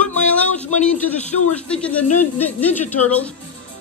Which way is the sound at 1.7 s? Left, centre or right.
Centre.